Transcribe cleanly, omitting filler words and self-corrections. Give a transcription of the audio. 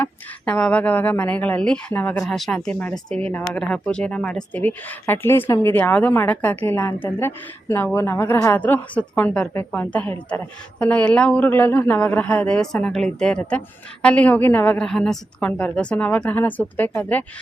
ನಾವು ಅವಾಗವಾಗ ಮನೆಗಳಲ್ಲಿ ನವಗ್ರಹ ಶಾಂತಿ ಮಾಡಿಸ್ತೀವಿ, ನವಗ್ರಹ ಪೂಜೆನ ಮಾಡಿಸ್ತೀವಿ. ಅಟ್ಲೀಸ್ಟ್ ನಮ್ಗೆ ಇದು ಯಾವುದೂ ಮಾಡೋಕ್ಕಾಗಲಿಲ್ಲ ಅಂತಂದರೆ ನಾವು ನವಗ್ರಹ ಆದರೂ ಸುತ್ಕೊಂಡು ಬರಬೇಕು ಅಂತ ಹೇಳ್ತಾರೆ. ಸೊ ನಾವು ಎಲ್ಲ ಊರುಗಳಲ್ಲೂ ನವಗ್ರಹ ದೇವಸ್ಥಾನಗಳಿದ್ದೇ ಇರುತ್ತೆ. ಅಲ್ಲಿ ಹೋಗಿ ನವಗ್ರಹನ ಸುತ್ಕೊಂಡು ಬರೋದು. ಸೊ ನವಗ್ರಹನ ಸುತ್ತಬೇಕಾದ್ರೆ.